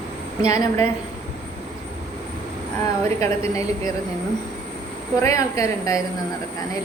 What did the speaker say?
ഞാനവിടെ ഒരു കടത്തിണ്ണയിൽ കയറി നിന്നു. കുറേ ആൾക്കാരുണ്ടായിരുന്നു നടക്കാൻ.